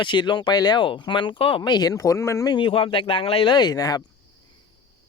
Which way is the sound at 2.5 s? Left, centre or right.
Left.